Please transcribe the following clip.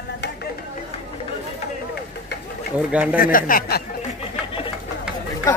ওর গানটা নেই।